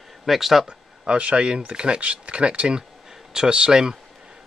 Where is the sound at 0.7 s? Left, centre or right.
Right.